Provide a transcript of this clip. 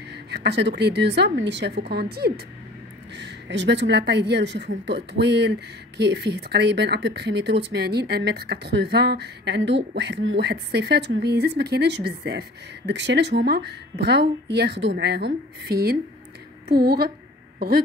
حقاش هذوك les deux hommes ملي شافوا Candide عجباتهم la taille ديالو، شافهم طويل، فيه تقريبا à peu près متر 80، 1 mètre 80، عنده واحد الصفات ومميزات ما كايناش بزاف. داكشي علاش هما بغاو ياخذوه معاهم. فين؟ Pour.